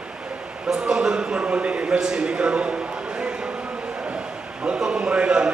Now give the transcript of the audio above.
ప్రస్తుతం జరుగుతున్నటువంటి ఎమ్మెల్సీ ఎన్నికలలో మల్క కొమురయ్య గారిని.